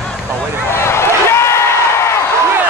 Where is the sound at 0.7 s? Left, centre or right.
Left.